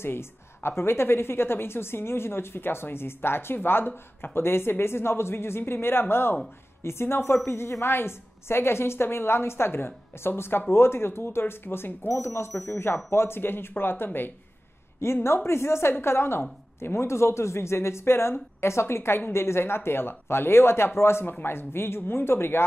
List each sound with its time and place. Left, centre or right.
0.0 s a woman's voice: left
12.1 s speech: left
12.8 s a woman's voice: left
15.2 s a woman's voice: left